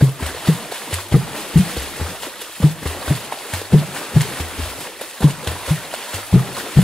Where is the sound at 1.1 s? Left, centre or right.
Centre.